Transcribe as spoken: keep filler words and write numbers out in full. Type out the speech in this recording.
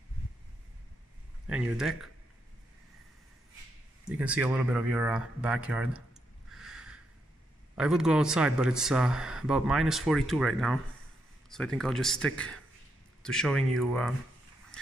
And your deck. You can see a little bit of your uh, backyard. I would go outside, but it's uh, about minus forty-two right now. So I think I'll just stick to showing you uh,